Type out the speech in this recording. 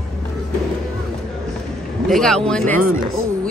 They got one that's, oh,